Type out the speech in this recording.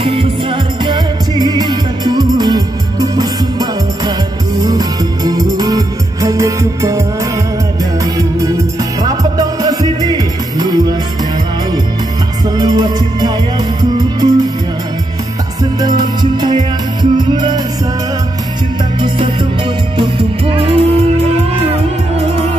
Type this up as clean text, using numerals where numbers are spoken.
Besarnya cintaku, ku persembahkan untukmu, hanya kepadamu. Rapat dong ke sini. Luasnya laut tak seluas cinta yang ku punya, tak sedalam cinta yang ku rasa. Cintaku satu untukmu.